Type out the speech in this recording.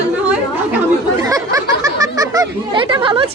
এটা ভালো।